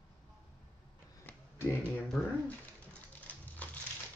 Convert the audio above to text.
Damien Bruno.